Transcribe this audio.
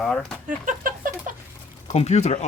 Computer.